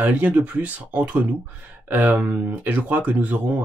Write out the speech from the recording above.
Un lien de plus entre nous. Et je crois que nous aurons